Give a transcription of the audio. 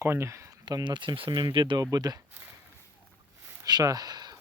Коні там над цим самим відео буде ще.